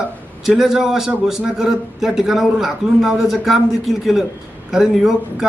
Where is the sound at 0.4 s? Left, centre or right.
Centre.